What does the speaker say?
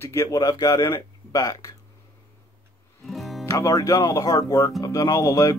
To get what I've got in it back. I've already done all the hard work. I've done all the